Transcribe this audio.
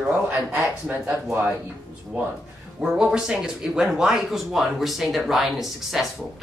And X meant that Y equals 1. What we're saying is when Y equals 1, we're saying that Ryan is successful.